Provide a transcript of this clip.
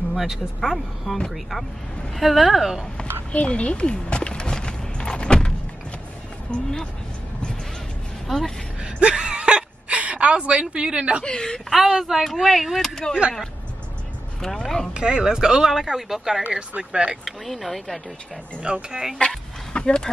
Lunch because I'm hungry. I'm hello. Hello. Okay. I was waiting for you to know. I was like, wait, what's going on? All right. Okay, let's go. Oh, I like how we both got our hair slicked back. Well, you know, you gotta do what you gotta do. Okay. You're